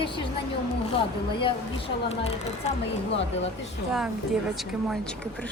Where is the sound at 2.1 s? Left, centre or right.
Centre.